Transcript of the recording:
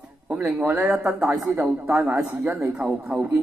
咁另外咧，一燈大師就帶埋阿慈恩嚟求見。